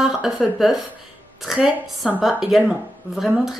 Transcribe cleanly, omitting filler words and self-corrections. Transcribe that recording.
Hufflepuff, très sympa également, vraiment très